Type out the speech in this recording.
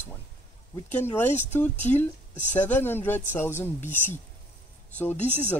One. We can raise to till 700,000 BC. So this is a